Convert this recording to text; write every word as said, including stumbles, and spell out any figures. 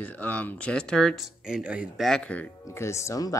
His um chest hurts and uh, his back hurt because somebody.